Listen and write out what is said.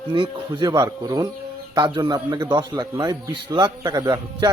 আপনি খুঁজে বার করুন, তার জন্য আপনাকে 10 লাখ নয় 20 লাখ টাকা দেওয়া হচ্ছে।